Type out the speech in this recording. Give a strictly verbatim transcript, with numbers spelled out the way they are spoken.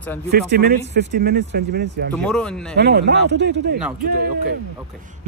fifty And you come for me? minutes, fifteen minutes, twenty minutes. Yeah, I'm here. Tomorrow and No, no, now, today, today. Now, today. Okay, Yeah, yeah, yeah. okay.